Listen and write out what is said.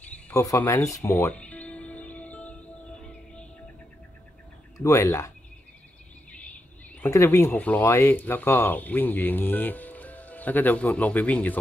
Performance Mode ด้วยล่ะ มันก็จะวิ่ง 600 แล้วก็วิ่งอยู่อย่างนี้ แล้วก็จะลงไปวิ่งอยู่ตรง